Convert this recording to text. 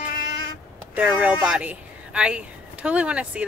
their real body. I totally want to see